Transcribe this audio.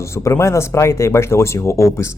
Супермена Спрайта, і бачите, ось його опис.